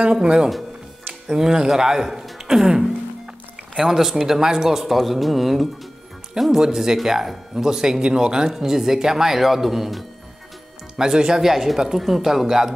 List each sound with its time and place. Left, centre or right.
0.1 s speech: right
2.3 s throat clearing: centre
3.7 s a man's voice: centre
6.6 s speech: centre
7.8 s speech: right
8.5 s speech: centre
11.1 s speech: right
11.4 s speech: centre